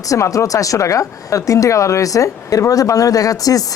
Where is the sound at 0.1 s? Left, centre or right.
Left.